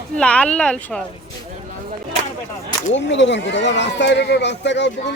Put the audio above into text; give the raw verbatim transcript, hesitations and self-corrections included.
লাল লাল সব। অন্য দোকান কোথাও রাস্তায় রাস্তায় কারোর দোকান।